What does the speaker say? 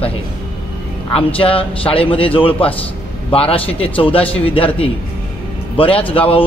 आहे. आमच्या शाळेमध्ये जवळपास 1200 ते 1400 विद्यार्थी बऱ्याच गावावरून.